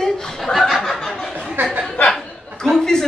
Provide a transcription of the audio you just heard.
Goofy's.